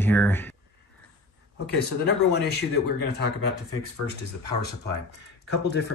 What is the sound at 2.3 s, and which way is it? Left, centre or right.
Speech, left.